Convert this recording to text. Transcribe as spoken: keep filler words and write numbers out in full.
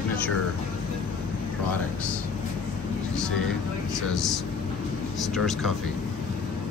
Signature products. You see, it says stirs coffee.